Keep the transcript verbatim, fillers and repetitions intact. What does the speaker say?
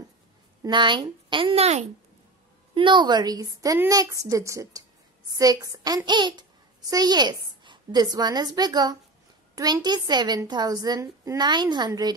nine and nine. No worries, the next digit, six and eight. So yes, this one is bigger. twenty-seven thousand nine hundred.